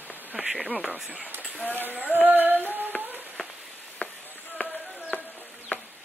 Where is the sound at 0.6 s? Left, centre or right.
Centre.